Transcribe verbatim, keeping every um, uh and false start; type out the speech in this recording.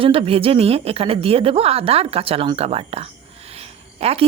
পর্যন্ত ভেজে নিয়ে এখানে দিয়ে দেবো আদা আর কাঁচা লঙ্কা বাটা। এক।